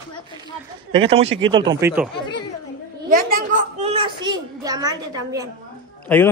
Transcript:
Es que está muy chiquito el trompito. Yo tengo uno así, diamante también. Hay uno.